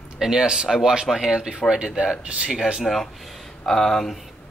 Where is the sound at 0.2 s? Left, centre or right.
Centre.